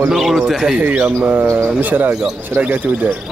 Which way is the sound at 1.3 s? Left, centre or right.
Right.